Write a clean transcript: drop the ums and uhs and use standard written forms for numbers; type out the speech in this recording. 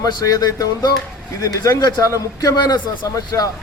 సమస్య ఏదైతే ఉందో ఇది నిజంగా చాలా ముఖ్యమైన సమస్య.